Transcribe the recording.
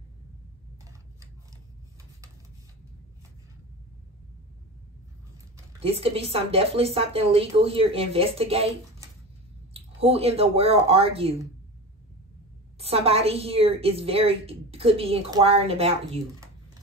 This could be definitely something legal here. Investigate. Who in the world are you? Somebody here could be inquiring about you.